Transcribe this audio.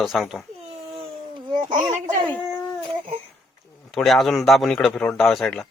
सांगतो. निघ ना की चावी. थोडी अजून दाबून इकडे फिरव डाव्या साईडला.